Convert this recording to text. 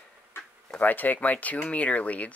If I take my 2 meter leads,